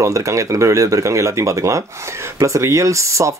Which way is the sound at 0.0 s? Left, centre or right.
Right.